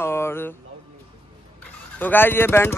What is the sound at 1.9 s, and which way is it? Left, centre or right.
Speech, centre.